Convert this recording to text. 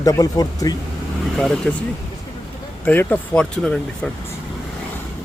443. ఈ కార్ వచ్చేసి Toyota Fortuner అండి ఫ్రెండ్స్.